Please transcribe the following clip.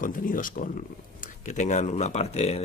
Contenidos que tengan una parte.